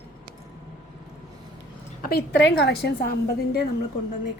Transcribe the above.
അപ്പോൾ ഇത്രയും കളക്ഷൻസ് 50-ന്റെ നമ്മൾ കൊണ്ടുവന്നേക്കുന്നത്.